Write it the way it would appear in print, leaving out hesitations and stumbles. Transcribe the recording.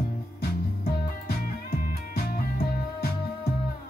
(no speech)